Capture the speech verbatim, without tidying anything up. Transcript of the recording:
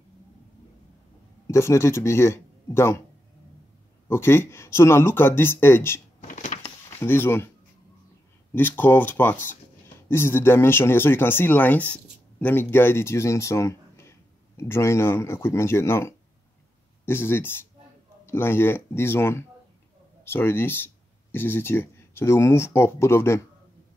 Definitely to be here, down. Okay, so now look at this edge, this one, this curved part. This is the dimension here. So you can see lines. Let me guide it using some drawing um, equipment here. Now, this is it, line here, this one, sorry, this, this is it here. So they will move up, both of them.